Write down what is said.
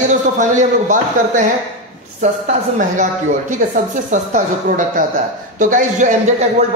दोस्तों फाइनली हम लोग बात करते हैं सस्ता से महंगा की ओर, ठीक है। सबसे सस्ता जो प्रोडक्ट आता है, तो गाइस जो MJ take world.